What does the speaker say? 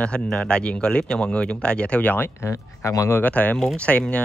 hình đại diện clip cho mọi người chúng ta dễ theo dõi. Hoặc mọi người có thể muốn xem.